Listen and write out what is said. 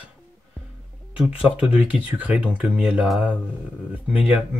Toutes sortes de liquides sucrés, donc miel.